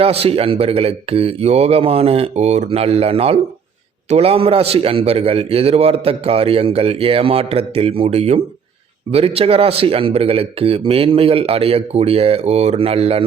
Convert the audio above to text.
ராசி அன்பர்களுக்கு யோகமான ஓர் நல்ல நாள். துலாம் ராசி அன்பர்கள் எதிர்பார்த்த காரியங்கள் ஏமாற்றத்தில் முடியும். விருச்சக ராசி அன்பர்களுக்கு மேன்மைகள் அடையக்கூடிய ஓர் நல்ல.